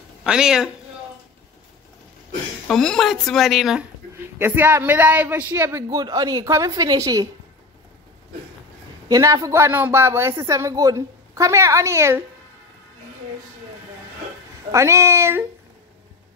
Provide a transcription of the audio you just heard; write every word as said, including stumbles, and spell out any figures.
O'Neil. I'm mad somebody, you know. You see, I me that even shape it good, O'Neil. Come and finish it. You not have to go on no barber. You see something good. Come here, O'Neil. O'Neil.